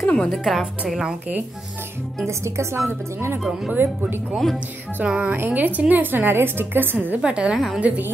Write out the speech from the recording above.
நம்ம வந்து கிராஃப்ட் செய்யலாம். ஓகே, இந்த ஸ்டிக்கர்ஸ்லாம் வந்து பார்த்திங்கன்னா எனக்கு ரொம்பவே பிடிக்கும். ஸோ நான் என்கிட்ட சின்ன வயசில் நிறைய ஸ்டிக்கர்ஸ் இருந்தது. பட் அதெல்லாம் நான் வந்து